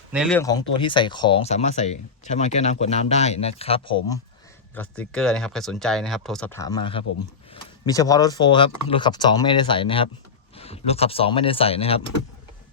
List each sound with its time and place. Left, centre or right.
0.1 s speech: centre